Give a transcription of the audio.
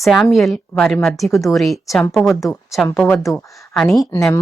Samuel వారి మధ్యకు దూరి చంపవద్దు, చంపవద్దు అని.